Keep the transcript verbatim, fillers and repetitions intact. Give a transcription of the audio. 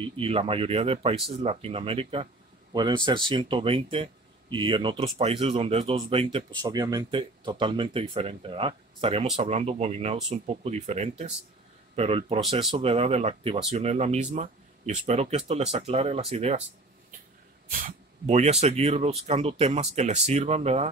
Y la mayoría de países de Latinoamérica pueden ser ciento veinte, y en otros países donde es doscientos veinte, pues obviamente totalmente diferente, ¿verdad? Estaríamos hablando bobinados un poco diferentes, pero el proceso, ¿verdad?, de la activación es la misma, y espero que esto les aclare las ideas. Voy a seguir buscando temas que les sirvan, ¿verdad?